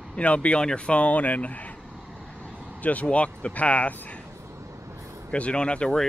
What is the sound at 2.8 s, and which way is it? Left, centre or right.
Speech, left.